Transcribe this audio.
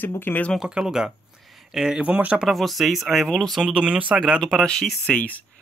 Facebook mesmo, em qualquer lugar. Eu vou mostrar para vocês a evolução do domínio sagrado para X6.